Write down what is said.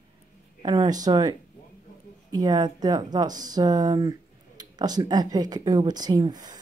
Anyway, so yeah, that's an epic Uber team.